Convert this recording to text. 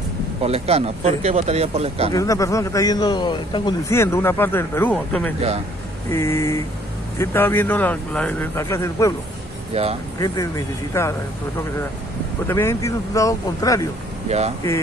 Por Lescano. ¿Por qué votaría por Lescano? Porque es una persona que está yendo, está conduciendo una parte del Perú actualmente. Ya. Y estaba viendo la clase del pueblo. Ya. Gente necesitada, sobre todo que se da. Pero también tiene un lado contrario. Ya. Que